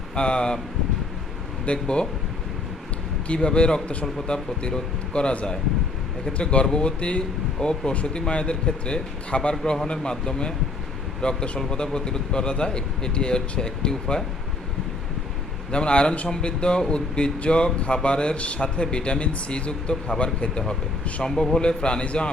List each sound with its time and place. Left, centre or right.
0.2 s speech: left
1.6 s speech: left
3.2 s speech: left
15.7 s speech: left
21.2 s a man's voice: centre
21.6 s speech: left